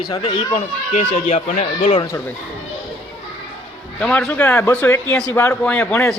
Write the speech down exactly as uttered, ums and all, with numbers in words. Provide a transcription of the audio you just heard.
સાથે એ પણ કહે છે હજી આપણને. બોલો રણછોડભાઈ, તમારે શું કે બસો એક્યાસી બાળકો અહીંયા ભણે છે?